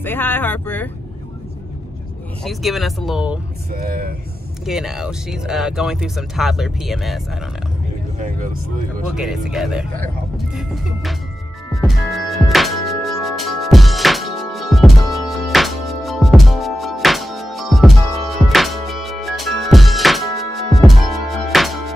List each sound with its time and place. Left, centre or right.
0.0 s speech: centre
2.4 s speech: centre
3.7 s speech: right
4.6 s speech: centre
9.1 s speech: centre
9.9 s vehicle: centre
11.7 s music: centre